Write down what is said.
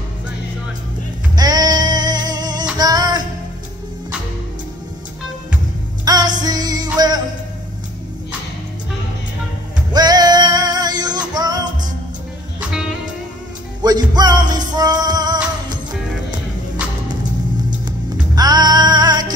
And I see where you brought me from. I